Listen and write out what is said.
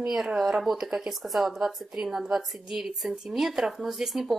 Размер работы, как я сказала, 23 на 29 сантиметров, но здесь не